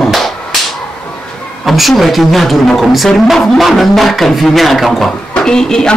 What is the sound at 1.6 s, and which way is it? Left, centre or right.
Speech, centre.